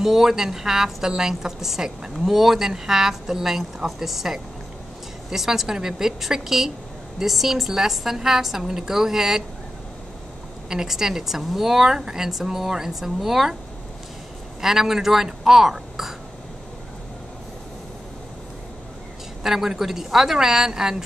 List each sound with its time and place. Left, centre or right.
0.0 s a woman's voice: centre
10.7 s a woman's voice: centre
14.6 s speech: centre
19.4 s a woman's voice: centre